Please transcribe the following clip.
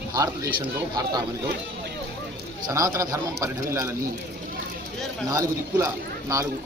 భారతదేశంలో భారతావనిలో సనాతన ధర్మం పరిఢవిల్లాలని నాలుగు దిక్కుల నాలుగు.